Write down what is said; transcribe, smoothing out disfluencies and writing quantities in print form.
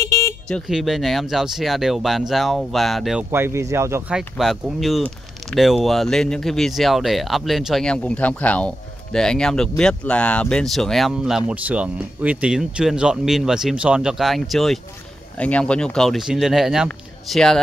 Trước khi bên nhà em giao xe đều bàn giao và đều quay video cho khách, và cũng như đều lên những cái video để up lên cho anh em cùng tham khảo, để anh em được biết là bên xưởng em là một xưởng uy tín chuyên dọn min và sim son cho các anh chơi. Anh em có nhu cầu thì xin liên hệ nhé. Xe.